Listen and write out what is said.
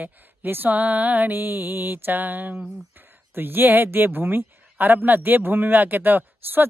लिस्वाणी चा। तो ये है देवभूमि, और अपना देवभूमि में आके तो स्वच्छ।